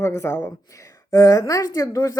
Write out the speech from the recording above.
Вокзалу. Наш дідусь.